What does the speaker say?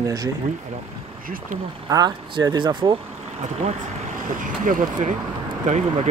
Oui, alors justement. Ah, tu as des infos? À droite, quand tu suis la voie ferrée, tu arrives au magasin.